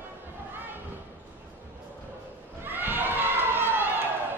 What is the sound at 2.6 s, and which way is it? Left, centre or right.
Run, right.